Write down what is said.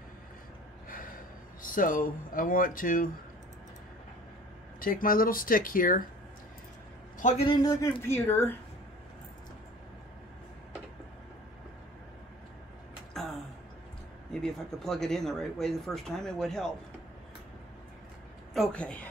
So I want to take my little stick here, plug it into the computer. Maybe if I could plug it in the right way the first time, it would help. Okay.